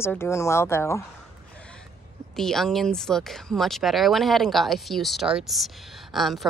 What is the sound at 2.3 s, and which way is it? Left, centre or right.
Speech, centre.